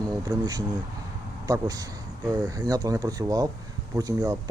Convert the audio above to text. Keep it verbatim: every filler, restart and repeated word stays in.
Приміщенні також е, генератор не працював. Потім я.